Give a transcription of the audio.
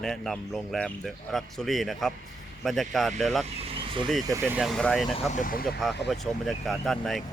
แนะนำโรงแรมเดอะลักซูรี่นะครับ บรรยากาศเดอะลักซูรี่จะเป็นอย่างไรนะครับ เดี๋ยวผมจะพาเข้าไปชมบรรยากาศด้านใน